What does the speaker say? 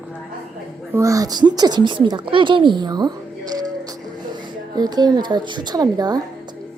와, 진짜 재밌습니다. 꿀잼이에요. 이 게임을 제가 추천합니다.